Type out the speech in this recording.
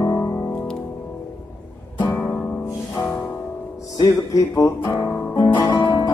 See the people.